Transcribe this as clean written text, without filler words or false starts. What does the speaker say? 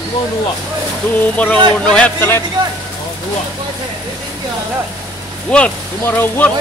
Tomorrow no have toilet. Work, tomorrow work.